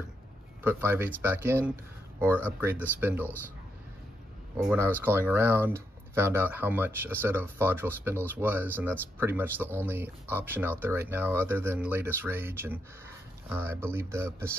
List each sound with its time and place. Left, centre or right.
0.7 s speech: centre
4.6 s speech: centre